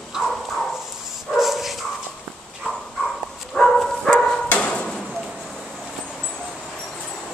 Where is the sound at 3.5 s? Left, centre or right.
Centre.